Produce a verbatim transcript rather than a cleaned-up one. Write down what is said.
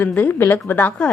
இருந்து விலகுவதாக.